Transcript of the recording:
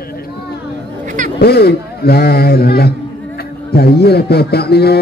Hei, lah, lah, lah. Cayia lah kotak ni nyo.